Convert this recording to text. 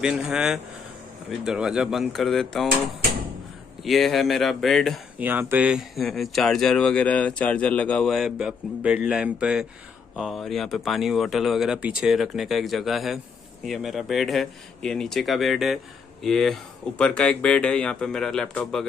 है। अभी दरवाज़ा बंद कर देता हूँ। ये है मेरा बेड, यहाँ पे चार्जर वगैरह, चार्जर लगा हुआ है बेड लैम्प पे, और यहाँ पे पानी बोतल वगैरह पीछे रखने का एक जगह है। ये मेरा बेड है, ये नीचे का बेड है, ये ऊपर का एक बेड है। यहाँ पे मेरा लैपटॉप वगैरह।